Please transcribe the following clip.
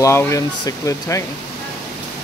Malawian cichlid tank.